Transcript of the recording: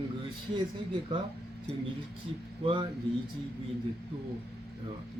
그 시의 세계가 지금 1집과 이제 2집이 이제 또